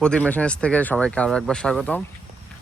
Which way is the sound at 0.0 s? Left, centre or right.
Centre.